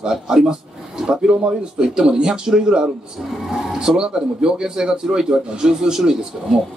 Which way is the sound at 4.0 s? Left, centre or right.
Right.